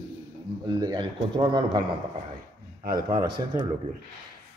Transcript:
يعني ال control ماله بهالمنطقه هاي. هذا paracentral lobule.